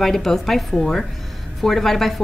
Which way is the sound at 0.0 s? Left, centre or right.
Centre.